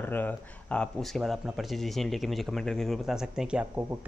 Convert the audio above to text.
आप उसके बाद अपना परचेज डिसीजन लेके मुझे कमेंट करके ज़रूर बता सकते हैं कि आपको।